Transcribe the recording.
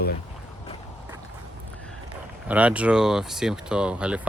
Раджу всім, хто в Галіфаксі.